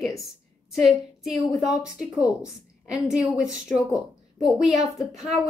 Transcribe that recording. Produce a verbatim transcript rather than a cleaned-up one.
To deal with obstacles and deal with struggle. But we have the power.